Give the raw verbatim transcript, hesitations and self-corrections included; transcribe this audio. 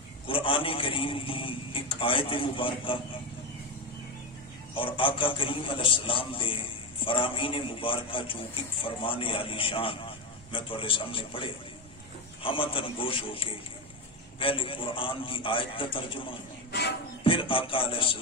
कुरान करीम की एक आयत मुबारक और आका करीम अलैहिस्सलाम दे फरामीन मुबारक चों एक फरमान आली शान मैं तुहाडे सामने पढ़े। हमतन गोश होके पहले कुरान की आयत का तर्जमा, फिर आका।